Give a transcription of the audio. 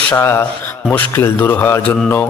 মুশকিল দূর হওয়ার জন্য।